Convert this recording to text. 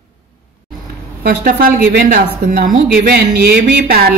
First of all given రాసుకుందాము. Given AB parallel.